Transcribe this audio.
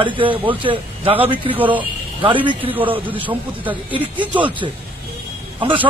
বাড়িতে বলছে জায়গা বিক্রি করো, গাড়ি বিক্রি করো, যদি সম্পত্তি থাকে। এটি কি চলছে? আমরা।